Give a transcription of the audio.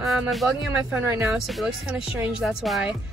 I'm vlogging on my phone right now, so if it looks kind of strange, that's why.